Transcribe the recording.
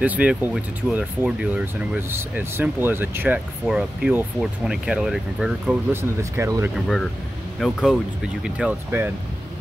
This vehicle went to two other Ford dealers, and it was as simple as a check for a P0420 catalytic converter code. Listen to this catalytic converter. No codes, but you can tell it's bad.